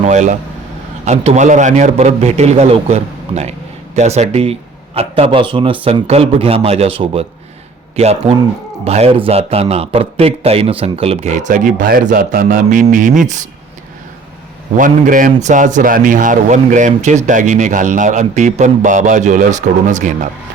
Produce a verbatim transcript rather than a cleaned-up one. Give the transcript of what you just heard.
बनवायला आणि तुम्हाला राणीहार परत भेटेल का लवकर? नाही. त्यासाठी आत्तापासूनच संकल्प घ्या माझ्यासोबत की आपण बाहेर जाताना, प्रत्येक ताईनं संकल्प घ्यायचा की बाहेर जाताना मी नेहमीच वन ग्रॅमचाच राणीहार, वन ग्रॅमचेच दागिने घालणार आणि ती पण बाबा ज्वेलर्सकडूनच घेणार.